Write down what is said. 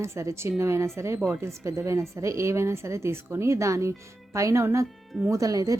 సరే, చిన్నవైనా సరే, బాటిల్స్ పెద్దవైనా సరే, ఏవైనా సరే తీసుకొని దాని పైన ఉన్న మూతలను అయితే